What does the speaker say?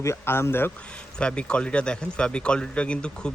খুবই আরামদায়ক। ফ্যাব্রিক কোয়ালিটিটা দেখেন, ফ্যাব্রিক কোয়ালিটিটা কিন্তু খুব।